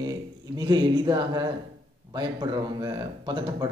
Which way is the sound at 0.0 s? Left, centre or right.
Centre.